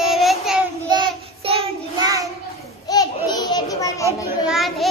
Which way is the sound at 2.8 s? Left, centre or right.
Centre.